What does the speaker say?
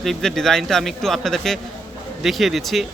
স্লিভসের ডিজাইনটা আমি একটু আপনাদেরকে দেখিয়ে দিচ্ছি।